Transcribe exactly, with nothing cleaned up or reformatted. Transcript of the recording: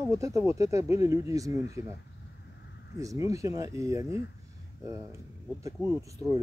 Вот это вот, это были люди из Мюнхена. Из Мюнхена, и они э, вот такую вот устроили.